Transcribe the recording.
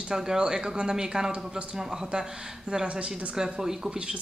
Digital Girl. Jak oglądam jej kanał, to po prostu mam ochotę zaraz lecieć do sklepu i kupić wszystko.